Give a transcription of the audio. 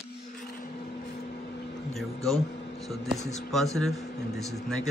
There we go. So this is positive and this is negative.